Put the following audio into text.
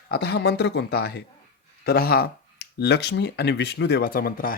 आता हा मंत्र कोणता आहे? तर हा लक्ष्मी आणि विष्णू देवाचा मंत्र आहे.